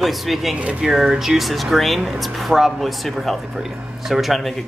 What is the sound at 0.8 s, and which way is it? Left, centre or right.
A woman's voice, centre.